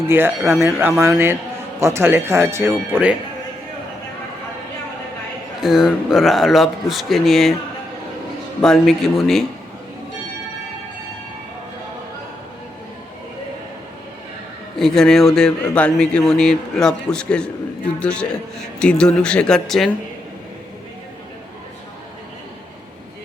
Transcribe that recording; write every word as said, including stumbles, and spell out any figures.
দিয়া রামের রামায়ণের কথা লেখা আছে উপরে। লবকুশকে নিয়ে বাল্মীকি মুনি। এখানে ওদের বাল্মীকি মুনি লবকুশকে যুদ্ধ তীর ধনুক শেখাচ্ছেন।